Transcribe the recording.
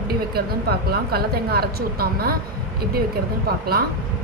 எப்படி வைக்கிறதுன்னு பார்க்கலாம். கடல தேங்காய் அரைச்சி ஊற்றாமல் எப்படி வைக்கிறதுன்னு பார்க்கலாம்.